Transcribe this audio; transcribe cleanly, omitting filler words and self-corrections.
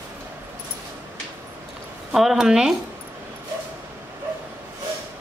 और हमने।